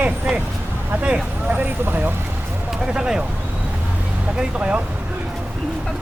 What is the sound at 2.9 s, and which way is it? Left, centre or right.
Speech, centre.